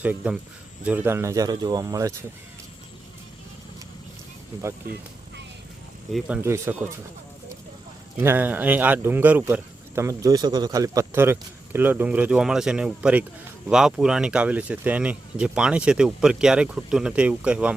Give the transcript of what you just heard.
એકદમ જોરદાર નજારો જોવા મળે છે. બાકી એ પણ જોઈ શકો છો ને અહીં આ ડુંગર ઉપર તમે જોઈ શકો છો, ખાલી પથ્થર કેટલો ડુંગરો જોવા મળે છે અને ઉપર એક વાવ પુરાણિક આવેલી છે. તેની જે પાણી છે તે ઉપર ક્યારેય ખૂટતું નથી એવું કહેવામાં.